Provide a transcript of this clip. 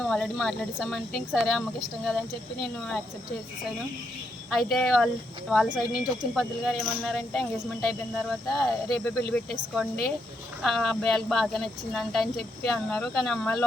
Already మాట్లాడేసామంటే ఇంక సరే అమ్మకి ఇష్టం కదా అని చెప్పి నేను యాక్సెప్ట్ చేసేసాను. అయితే వాళ్ళ సైడ్ నుంచి వచ్చిన పంతులు గారు ఏమన్నారంటే, ఎంగేజ్మెంట్ అయిపోయిన తర్వాత రేపే పెళ్ళి పెట్టేసుకోండి, అబ్బాయిలకు బాగా నచ్చిందంట అని చెప్పి అన్నారు. కానీ అమ్మాయిలు.